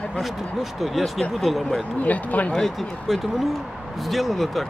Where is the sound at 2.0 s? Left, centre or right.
Left.